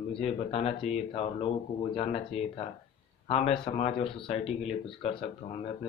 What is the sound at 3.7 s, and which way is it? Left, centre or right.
Speech, left.